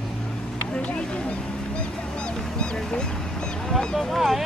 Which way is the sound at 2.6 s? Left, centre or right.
Centre.